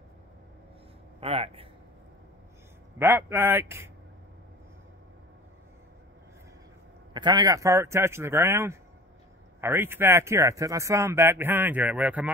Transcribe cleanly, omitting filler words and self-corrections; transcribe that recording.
Alright. About like I kind of got part touching the ground. I reach back here. I put my thumb back behind here. It will come